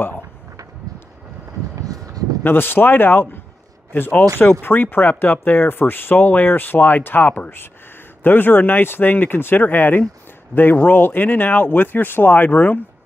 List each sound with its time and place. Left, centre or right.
2.4 s speech: left